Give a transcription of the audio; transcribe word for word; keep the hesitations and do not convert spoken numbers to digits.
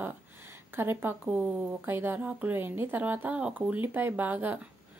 కరివేపాకు ఒక ఐదారు ఆకులు వేయండి. తర్వాత ఒక ఉల్లిపాయ బాగా.